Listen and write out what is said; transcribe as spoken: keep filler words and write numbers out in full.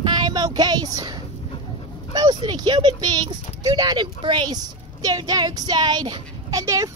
I'm okay. Most of the human beings do not embrace their dark side and their.